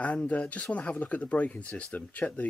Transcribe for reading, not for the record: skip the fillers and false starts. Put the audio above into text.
And just want to have a look at the braking system, check the